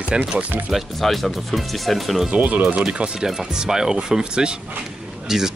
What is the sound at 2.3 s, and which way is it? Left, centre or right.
Speech, right.